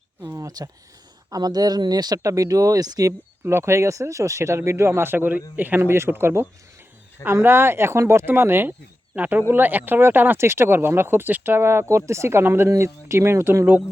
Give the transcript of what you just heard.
ও আচ্ছা, আমাদের নেক্সট একটা video script lock হয়ে গেছে, সো সেটার ভিডিও আমরা আশা করি এখানে বসে শ্যুট করব। আমরা এখন বর্তমানে নাটকগুলো একটার পর একটা আনার চেষ্টা করবো। আমরা খুব চেষ্টা করতেছি, কারণ আমাদের টিমে নতুন লোক।